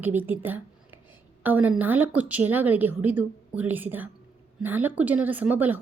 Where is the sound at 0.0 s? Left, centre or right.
Centre.